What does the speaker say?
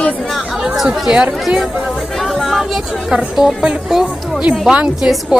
Цукерки, картопельку і банки з.